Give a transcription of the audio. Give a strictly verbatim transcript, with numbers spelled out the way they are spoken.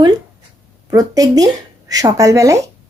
প্রত্যেক দিন সকালবেলায়।